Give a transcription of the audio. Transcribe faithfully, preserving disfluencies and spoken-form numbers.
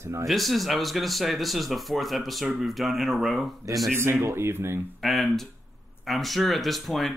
Tonight. This is, I was gonna say, this is the fourth episode we've done in a row this In a evening. single evening. And I'm sure at this point,